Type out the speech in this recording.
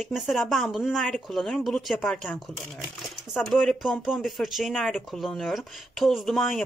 Mesela ben bunu nerede kullanıyorum? Bulut yaparken kullanıyorum. Mesela böyle pompon bir fırçayı nerede kullanıyorum? Toz duman.